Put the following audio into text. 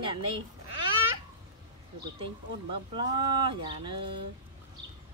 Nè ni. Rồi tôi tin ôn bơm lo dạ nơ.